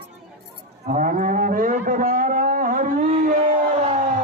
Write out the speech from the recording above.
आणि एक बारा हरी.